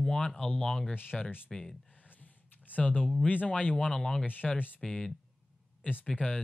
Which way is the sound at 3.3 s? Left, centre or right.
Left.